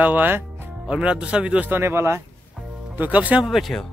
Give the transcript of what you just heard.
हुआ है और मेरा दूसरा भी दोस्त आने वाला है। तो कब से यहाँ पे बैठे हो?